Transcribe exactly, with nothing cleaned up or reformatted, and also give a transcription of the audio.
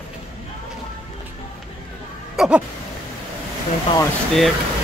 Oh. Shrimp on a stick.